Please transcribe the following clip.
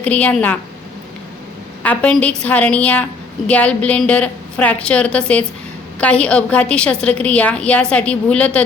शस्त्रक्रियांना appendix, hernia, gallbladder fracture तसेच काही अपघाती शस्त्रक्रिया यासाठी भूलतज्ज्ञ.